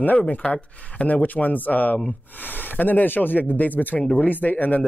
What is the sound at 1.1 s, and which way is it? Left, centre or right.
Speech, left.